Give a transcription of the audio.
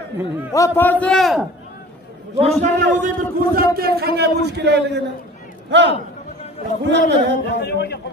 Ha, Pazi! Yoshlarga o'zing bir ko'rsatgin qanday bo'lish kerakligini. Ha. Qo'yaman.